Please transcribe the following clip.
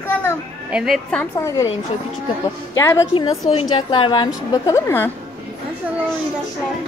Bakalım. Evet, tam sana göreymiş o küçük kapı. Gel bakayım nasıl oyuncaklar varmış, bir bakalım mı? Nasıl oyuncaklar?